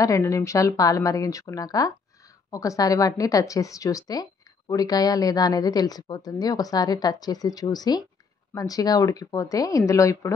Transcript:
2 నిమిషాలు పాలు మరిగించుకున్నాక ఒకసారి వాటిని టచ్ చేసి చూస్తే ఉడికాయా లేదా అనేది తెలిసిపోతుంది. ఒకసారి టచ్ చేసి చూసి మంచిగా ఉడికిపోతే ఇందులో ఇప్పుడు.